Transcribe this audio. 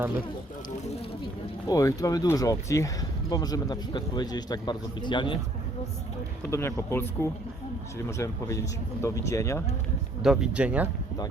Oj, tu mamy dużo opcji, bo możemy na przykład powiedzieć tak bardzo oficjalnie, podobnie jak po polsku, czyli możemy powiedzieć do widzenia. Do widzenia. Tak.